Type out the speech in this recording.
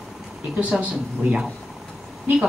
亦都相信唔會有。呢個。